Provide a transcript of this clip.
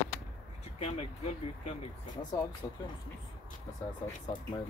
Küçükken de güzel, büyükken de güzel. Nasıl abi, satıyor musunuz? Mesela satmaya